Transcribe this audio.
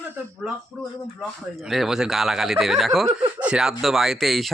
তোর ব্লক পুরো একদম ব্লক হয়ে যাবে। বলছে গালাগালি দেবে। দেখো শ্রাদ্ধ বাড়িতে এইসব।